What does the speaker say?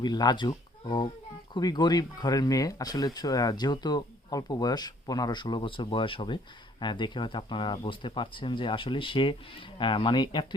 খুবই লাজুক ও খুবই গরিব ঘরের মেয়ে। আসলে যেহেতু অল্প বয়স, 15-16 বছর বয়স হবে, দেখে হয়তো আপনারা বুঝতে পারছেন যে আসলে সে মানে এত।